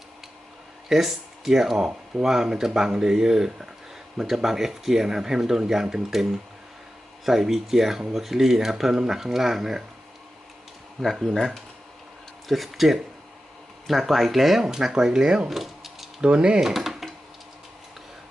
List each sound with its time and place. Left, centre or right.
0.9 s speech: centre
7.3 s speech: centre
11.0 s speech: centre
12.5 s speech: centre
14.1 s speech: centre
15.4 s mechanisms: centre
16.2 s speech: right
16.6 s a sound: centre